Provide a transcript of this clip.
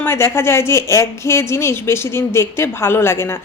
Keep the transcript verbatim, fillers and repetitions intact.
সময় দেখা যায় যে একঘেয়ে জিনিস বেশি দিন দেখতে ভালো লাগে না।